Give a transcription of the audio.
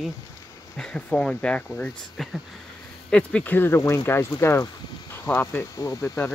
Falling backwards. It's because of the wind, guys. We gotta plop it a little bit better.